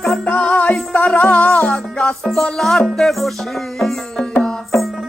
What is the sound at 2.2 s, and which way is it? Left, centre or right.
Music, centre.